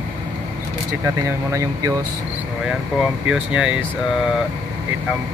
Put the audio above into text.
So check natin muna yung fuse. So ayan po, ang fuse niya is 8 amp.